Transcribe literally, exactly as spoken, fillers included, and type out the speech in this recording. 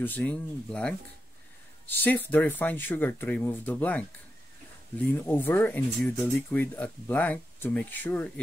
Using blank. Sift the refined sugar to remove the blank. Lean over and view the liquid at blank to make sure.